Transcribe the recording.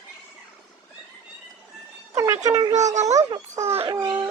তো মাখানো হয়ে গেলে হচ্ছে আমি।